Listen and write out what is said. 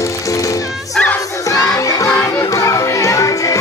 Sonsuzluğa kadar.